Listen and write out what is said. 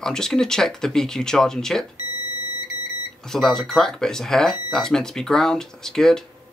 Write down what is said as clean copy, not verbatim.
I'm just going to check the BIQU charging chip. I thought that was a crack, but it's a hair. That's meant to be ground. That's good.